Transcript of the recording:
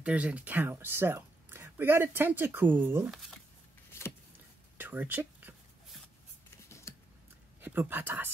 There's a count. So, we got a Tentacool, Torchic, Hippopotas.